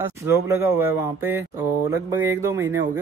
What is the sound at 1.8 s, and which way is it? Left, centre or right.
Speech, centre.